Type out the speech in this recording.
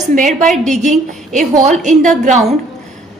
Made by digging a hole in the ground.